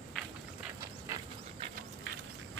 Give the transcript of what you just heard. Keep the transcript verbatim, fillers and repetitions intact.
(no speech)